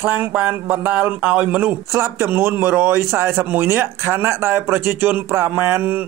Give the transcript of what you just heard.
ខ្លាំងបានបណ្ដាលឲ្យមនុស្សស្លាប់ចំនួន141នាក់ ខណៈដែលប្រជាជនប្រមាណ